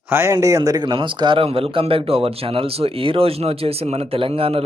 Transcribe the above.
Hi అండి, అందరికీ నమస్కారం. Welcome back to our channel. So ఈ రోజున వచ్చేసి మన తెలంగాణలో.